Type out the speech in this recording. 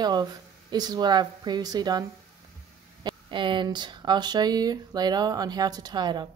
This is what I've previously done, and I'll show you later on how to tie it up.